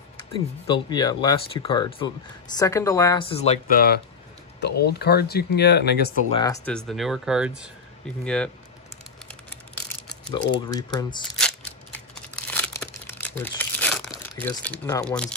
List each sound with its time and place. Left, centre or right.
0.3 s speech: centre; by 6.1 s left
6.3 s speech: centre
10.3 s speech: centre
11.3 s a sound: centre
12.4 s crumpling: centre
14.4 s speech: centre